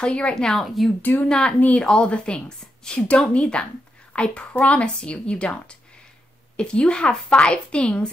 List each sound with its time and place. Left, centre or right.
0.0 s a woman's voice: left
0.6 s speech: centre
1.0 s a woman's voice: left
1.9 s a woman's voice: left